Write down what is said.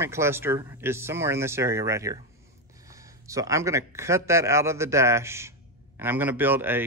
Cluster is somewhere in this area right here. So I'm gonna cut that out of the dash and I'm gonna build a